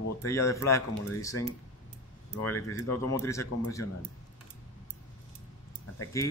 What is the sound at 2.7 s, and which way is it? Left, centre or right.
Speech, centre.